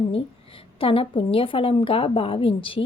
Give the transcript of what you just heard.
తన పుణ్యఫలంగా భావించి.